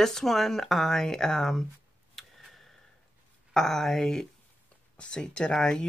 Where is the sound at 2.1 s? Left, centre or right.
Centre.